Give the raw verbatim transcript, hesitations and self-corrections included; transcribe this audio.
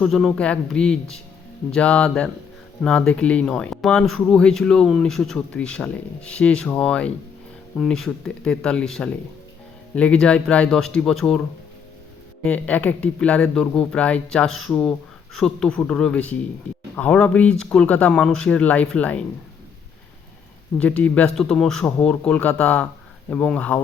জনক এক ব্রিজ যা না দেখলেই নয়। নির্মাণ শুরু হয়েছিল উনিশশো ছত্রিশ সালে, শেষ হয় উনিশশো তেতাল্লিশ সালে। লেগে যায় প্রায় দশটি বছর। এক একটি পিলারের দৈর্ঘ্য প্রায় চারশো সত্তর ফুটেরও বেশি। হাওড়া ব্রিজ কলকাতা মানুষের লাইফ লাইন, যেটি ব্যস্ততম শহর কলকাতা এবং হাওড়া।